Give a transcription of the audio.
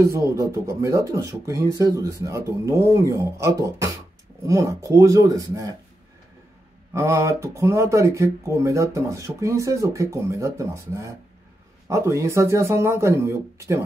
造だとか、目立ってるのは食品製造ですね。あと農業、あと主な工場ですね。あと、この辺り結構目立ってます。食品製造結構目立ってますね。あと、印刷屋さんなんかにもよく来てま